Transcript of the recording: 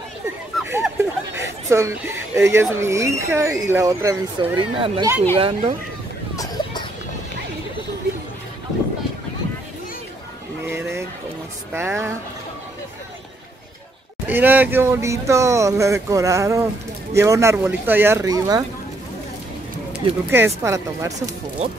Ella es mi hija y la otra mi sobrina, andan jugando. Miren cómo está. Mira qué bonito, lo decoraron. Lleva un arbolito allá arriba. Yo creo que es para tomarse fotos.